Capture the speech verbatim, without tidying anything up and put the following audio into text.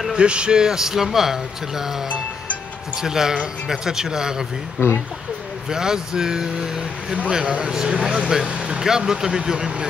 יש הסלמה אצל ה... אצל ה... מהצד של הערבי, ואז אין ברירה, צריכים לירות בהם. וגם לא תמיד יורים.